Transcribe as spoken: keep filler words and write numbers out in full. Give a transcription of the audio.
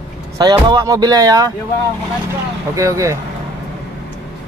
Saya bawa mobilnya ya. Iya bang, makasih bang. Oke, oke.